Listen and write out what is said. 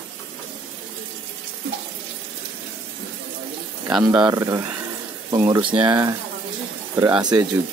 Kantor pengurusnya ber-AC juga.